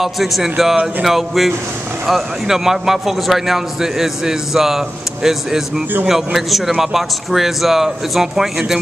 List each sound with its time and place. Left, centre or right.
0.0 s a man's voice: centre